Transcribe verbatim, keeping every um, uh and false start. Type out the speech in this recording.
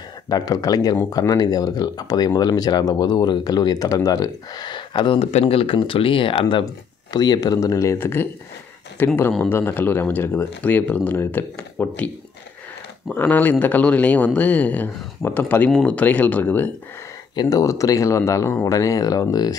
Doctor கலைஞர் மு கருணாநிதி அவர்கள் அப்போதைய முதலமைச்சராக இருந்தபோது ஒரு கல்லூரியை திறந்தார். அது வந்து பெண்களுக்குன்னு சொல்லி அந்த புதிய பேருந்து நிலையத்துக்கு பின்புறம் வந்து அந்த கல்லூரி அமைஞ்சிருக்குது, புதிய பேருந்து நிலையத்தை ஒட்டி. ஆனாலும் இந்த கல்லூரியிலையும் வந்து மொத்தம் பதிமூணு துறைகள் இருக்குது. எந்த ஒரு துறைகள் வந்தாலும் உடனே அதில் வந்து.